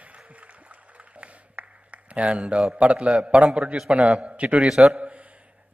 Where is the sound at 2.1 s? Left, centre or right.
Right.